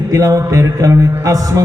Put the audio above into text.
তিলাওয়াতের কারণে আসমান।